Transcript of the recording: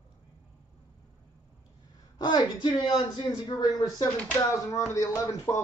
All right, continuing on, CNC Group number 7000. We're on to the 11-12